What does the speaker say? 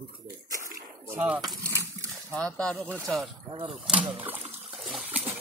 7 7 আর ওখানে 4 11।